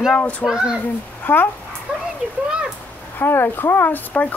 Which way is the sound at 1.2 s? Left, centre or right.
Left.